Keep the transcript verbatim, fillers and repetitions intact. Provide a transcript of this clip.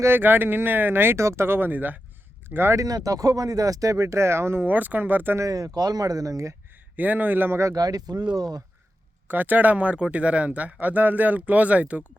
ಗಾಡಿ ನಿನ್ನೆ ನೈಟ್ ಹೋಗಿ ತಗೊಬಂದಿದ್ದ. ಗಾಡಿನ ತಗೊಬಂದಿದ್ದ ಅಷ್ಟೇ ಬಿಟ್ಟರೆ ಅವನು ಓಡಿಸ್ಕೊಂಡು ಬರ್ತಾನೆ. ಕಾಲ್ ಮಾಡಿದೆ ನನಗೆ, ಏನೂ ಇಲ್ಲ ಮಗ, ಗಾಡಿ ಫುಲ್ಲು ಕಚಡ ಮಾಡಿಕೊಟ್ಟಿದ್ದಾರೆ ಅಂತ. ಅದಲ್ಲದೆ ಅಲ್ಲಿ ಕ್ಲೋಸ್ ಆಯಿತು.